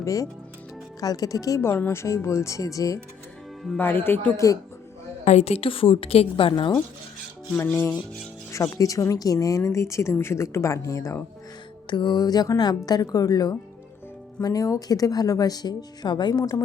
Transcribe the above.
কালকে থেকেই বরমশাই বলছে যে বাড়িতে একটু কেক, বাড়িতে একটু ফ্রুট কেক বানাও, মানে সব কিছু আমি কিনে এনে দিচ্ছি, তুমি শুধু একটু বানিয়ে দাও। তো যখন আবদার করলো, মানে ও খেতে ভালোবাসে, সবাই মোটামুটি।